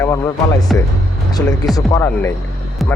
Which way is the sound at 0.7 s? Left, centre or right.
Centre.